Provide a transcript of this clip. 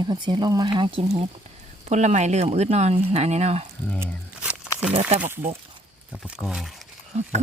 เพิ่นสิลงมาหากินเห็ดผลไม้เหลื่อมอึดนอนหนาแน่เนาะ แม่น สิเหลือแต่บักบก กับปะกอ